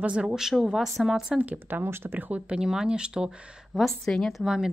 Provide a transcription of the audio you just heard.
Возросшей у вас самооценки, потому что приходит понимание, что вас ценят, вами.